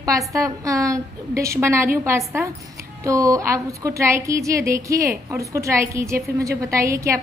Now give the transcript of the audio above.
Pasta dish बना रही हूँ पास्ता, तो आप उसको ट्राई कीजिए, देखिए और उसको ट्राई कीजिए, फिर मुझे बताइए कि आप।